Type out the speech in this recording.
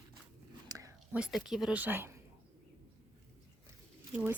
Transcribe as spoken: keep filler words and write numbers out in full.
Ось такий врожай. І ось.